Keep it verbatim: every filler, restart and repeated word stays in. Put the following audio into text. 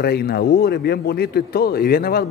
Reinauguren bien bonito y todo. Y viene Bad